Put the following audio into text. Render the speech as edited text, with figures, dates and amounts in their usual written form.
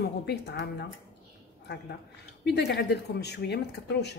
به طعامنا هكذا. وإذا قعد لكم شوية ما تكثروش.